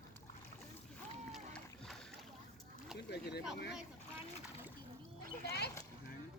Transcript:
ขึ้นไปจะได้บ่ไหม